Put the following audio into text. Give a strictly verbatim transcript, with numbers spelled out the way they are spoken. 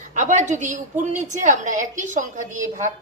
আবার যদি উপর নিচে আমরা একই সংখ্যা দিয়ে ভাগ।